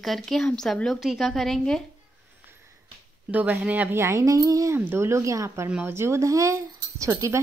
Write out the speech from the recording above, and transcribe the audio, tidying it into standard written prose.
करके हम सब लोग टीका करेंगे। दो बहनें अभी आई नहीं हैं, हम दो लोग यहाँ पर मौजूद हैं। छोटी बहन।